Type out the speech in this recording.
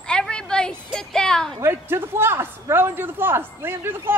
Everybody sit down. Wait, do the floss. Rowan, do the floss. Liam, do the floss.